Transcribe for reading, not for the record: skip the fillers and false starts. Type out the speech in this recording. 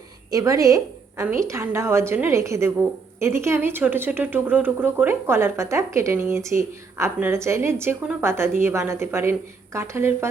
এবারে আমি ঠান্ডা হওয়ার জন্য রেখে দেব। এদিকে আমি ছোট ছোট টুকরো টুকরো করে কলার পাতা কেটে নিয়েছি। আপনারা চাইলে যে কোনো পাতা দিয়ে বানাতে পারেন, কাঁঠালের পাতা।